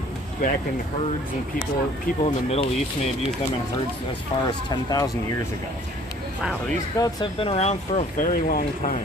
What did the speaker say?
Back in herds, and people in the Middle East may have used them in herds as far as 10,000 years ago. Wow. So these goats have been around for a very long time.